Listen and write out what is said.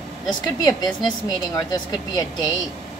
This could be a business meeting or this could be a date.